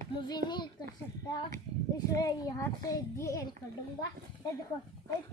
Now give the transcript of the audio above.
Movie नहीं कर सकता, इसलिए यहाँ से दी एंड कर दूंगा। ये देखो।